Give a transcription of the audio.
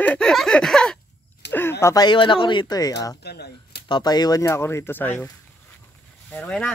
Papaiwan ako rito eh. Ah. Papaiwan niya ako rito sa'yo. Rowena.